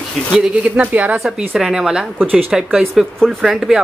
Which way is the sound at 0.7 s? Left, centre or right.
Centre.